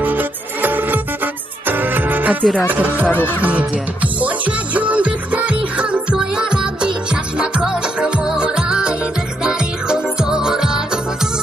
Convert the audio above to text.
Оператор Фарух Медиа. Очаҷон, духтари ҳамсоя раби чашмакош шуморай, духтари хубсора.